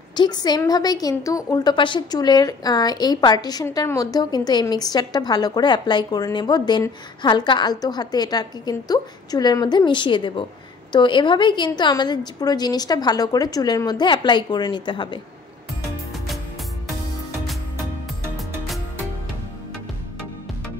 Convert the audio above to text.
ঠিক সেমভাবেই কিন্তু উল্টো পাশের চুলের এই পার্টিশনটার মধ্যেও কিন্তু এই মিক্সচারটা ভালো করে অ্যাপ্লাই করে নেব। দেন হালকা আলতো হাতে এটাকে কিন্তু চুলের মধ্যে মিশিয়ে দেব। তো এভাবেই কিন্তু আমাদের পুরো জিনিসটা ভালো করে চুলের মধ্যে অ্যাপ্লাই করে নিতে হবে।